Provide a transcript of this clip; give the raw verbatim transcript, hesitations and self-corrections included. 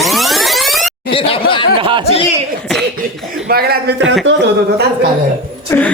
बघलात मित्रांनो, तोच होतो, तो ताच खाल्लाय.